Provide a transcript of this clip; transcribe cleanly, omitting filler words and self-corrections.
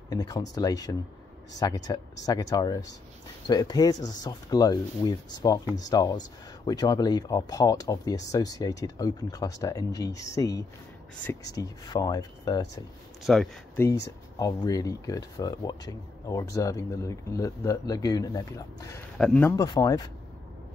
In the constellation Sagittarius. So it appears as a soft glow with sparkling stars, which I believe are part of the associated open cluster NGC 6530. So these are really good for watching or observing the Lagoon Nebula. At number 5,